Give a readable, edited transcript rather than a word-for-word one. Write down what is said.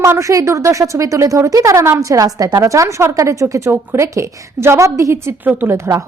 মানুষের এই দুর্দশা ছবি তুলে ধরতে তারা নামছে রাস্তায়। তারা চান সরকারের চোখে চোখ রেখে জবাবদিহি চিত্র তুলে ধরা হোক।